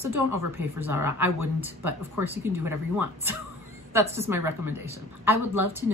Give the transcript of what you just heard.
So don't overpay for Zara. I wouldn't, but of course you can do whatever you want. So that's just my recommendation. I would love to know.